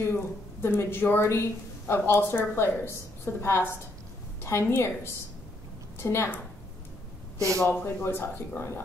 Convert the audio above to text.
The majority of all-star players for the past 10 years to now, they've all played boys hockey growing up.